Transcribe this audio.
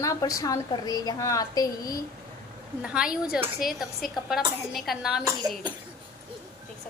इतना परेशान कर रही है यहाँ आते ही, नहाई हूँ जब से तब से कपड़ा पहनने का नाम ही नहीं ले रही। देख।